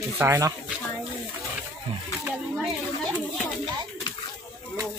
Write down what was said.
ซ้ายเนาะ